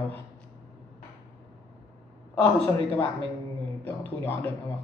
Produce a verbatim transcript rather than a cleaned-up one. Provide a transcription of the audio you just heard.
Oh, sorry các bạn, mình tưởng thu nhỏ được mà.